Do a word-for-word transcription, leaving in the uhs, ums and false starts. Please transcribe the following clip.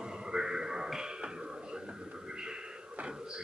Regionális, regionális együttműködések.